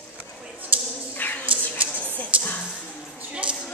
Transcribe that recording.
Carlos, you have to sit up.